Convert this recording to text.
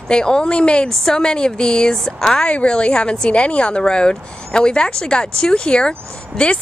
They only made so many of these. I really haven't seen any on the road. And we've actually got two here. This